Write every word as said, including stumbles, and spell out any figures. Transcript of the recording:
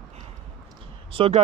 So guys.